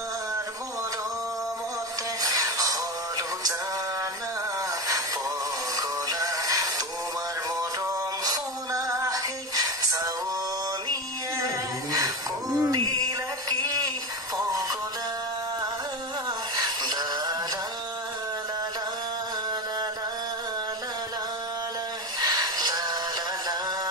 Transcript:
মৰমতে হলো জানা পগলা, তোমাৰ মৰম শুনা সেই চাৱনিয়ে কৰিলে কি পগলা। লা লা লা লা লা লা লা লা লা লা।